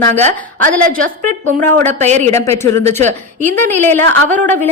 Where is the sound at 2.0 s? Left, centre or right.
Right.